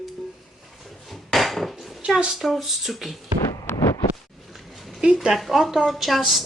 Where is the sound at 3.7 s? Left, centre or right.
Left.